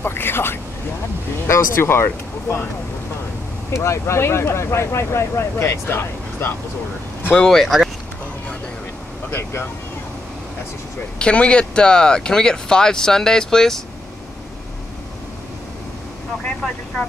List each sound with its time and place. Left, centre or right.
0.0 s speech: left
3.7 s speech: left
7.3 s speech: centre
9.3 s speech: left
11.1 s speech: centre
16.6 s speech: centre